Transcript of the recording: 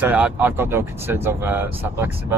So I've got no concerns over Saint-Maximin.